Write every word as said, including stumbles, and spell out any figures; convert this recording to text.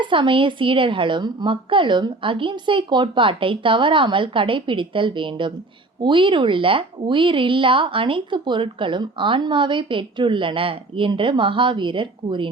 சமய சீடர்களும் மக்களும் அகிம்சைக் கோட்பாட்டைத் தவறாமல் கடைப்பிடித்தல் வேண்டும். உயிருள்ள, உயிரில்லா அனைத்துப் பொருட்களும் ஆன்மாவைப் பெற்றுள்ளன என்று மகாவீரர் கூறினார்.